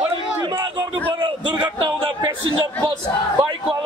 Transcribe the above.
अनि बिमा गर्नु पर्यो दुर्घटना हुँदा प्यासेन्जर बस बाइकवाला।